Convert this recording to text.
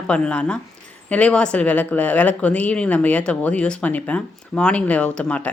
பண்ணலான்னா, நிலைவாசல் விளக்கு வந்து ஈவினிங் நம்ம ஏற்றும் போது யூஸ் பண்ணிப்பேன், மார்னிங்கில் ஊற்ற மாட்டேன்.